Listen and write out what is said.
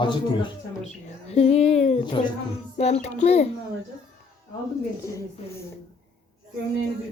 Acıtmıyor. Hı, Hiç acıtmıyor. mantıklı. Alacağız. Aldım ben içeriye. Gömleğini.